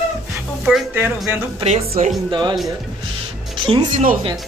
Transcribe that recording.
O porteiro vendo o preço ainda, olha. R$15,90.